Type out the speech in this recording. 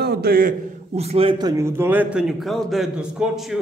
Kao da je u sletanju, u doletanju, kao da je doskočio.